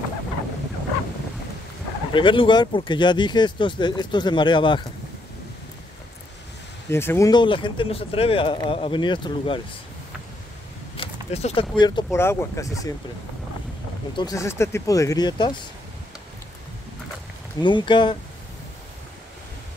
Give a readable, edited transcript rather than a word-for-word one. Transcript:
En primer lugar, porque ya dije, esto es de marea baja. Y en segundo, la gente no se atreve a venir a estos lugares. Esto está cubierto por agua casi siempre. Entonces este tipo de grietas nunca